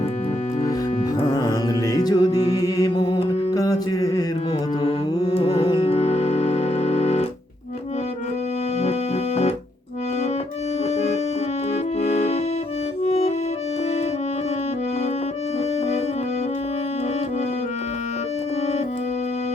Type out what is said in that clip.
ভাঙলে যদি মন কাচের মতন।